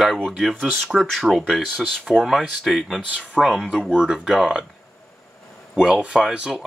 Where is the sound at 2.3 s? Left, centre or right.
Centre.